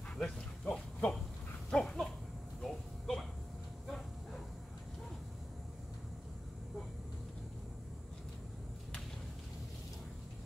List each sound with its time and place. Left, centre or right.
0.2 s a sound: centre
1.7 s goat: centre
2.6 s music: centre
3.8 s bow-wow: centre